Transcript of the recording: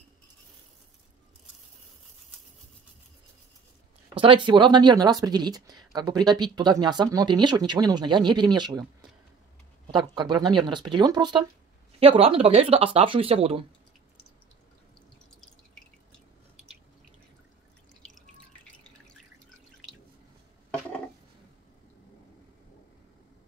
Постарайтесь его равномерно распределить, как бы притопить туда в мясо, но перемешивать ничего не нужно, я не перемешиваю. Вот так как бы равномерно распределен просто. И аккуратно добавляю сюда оставшуюся воду.